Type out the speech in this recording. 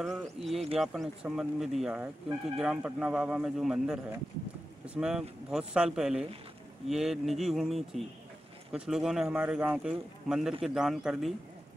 ये ज्ञापन इस संबंध में दिया है क्योंकि ग्राम पटना बाबा में जो मंदिर है इसमें बहुत साल पहले ये निजी भूमि थी। कुछ लोगों ने हमारे गांव के मंदिर के दान कर दी।